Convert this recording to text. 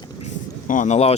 О, на лавочці.